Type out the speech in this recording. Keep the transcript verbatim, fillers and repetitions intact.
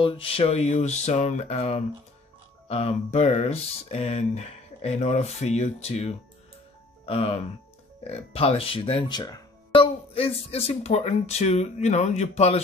Show you some um, um, burrs, and in order for you to um, polish your denture. So it's, it's important to, you know, you polish.